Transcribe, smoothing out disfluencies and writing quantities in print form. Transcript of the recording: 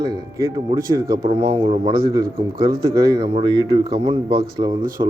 கேட்டு முடிச்சதுக்கப்புறமா உங்களோட மனதில் இருக்கும் கருத்துக்களை நம்மளோட யூடியூப் கமெண்ட் பாக்ஸில் வந்து சொல்ல.